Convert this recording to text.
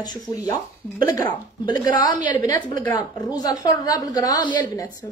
شوفوا ليا بالغرام بالغرام يا البنات، بالغرام الروزه الحرة بالغرام يا البنات.